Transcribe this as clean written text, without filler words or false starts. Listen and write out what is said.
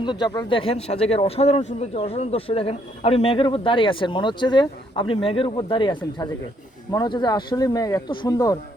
সৌন্দর্য আপনারা দেখেন, সাজেকের অসাধারণ সৌন্দর্য, অসাধারণ দৃশ্য দেখেন। আপনি মেঘের উপর দাঁড়িয়ে আছেন, মনে হচ্ছে যে আপনি মেঘের উপর দাঁড়িয়ে আছেন সাজেকে। মনে হচ্ছে যে আসলে মেঘ এত সুন্দর।